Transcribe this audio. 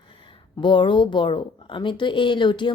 বড় বড়। আমি তো এই লটিয়া।